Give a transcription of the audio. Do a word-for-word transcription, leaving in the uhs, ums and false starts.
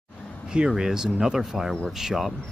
Here is another fireworks shop.